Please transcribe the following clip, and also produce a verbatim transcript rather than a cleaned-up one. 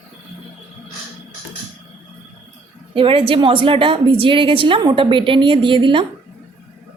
এবারে যে মশলাটা ভিজিয়ে রেখেছিলাম ওটা বেটে নিয়ে দিয়ে দিলাম।